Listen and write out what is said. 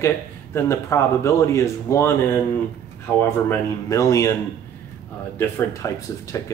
Then the probability is 1 in however many million different types of ticket.